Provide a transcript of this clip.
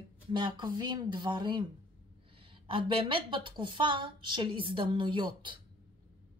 מעכבים דברים. את באמת בתקופה של הזדמנויות.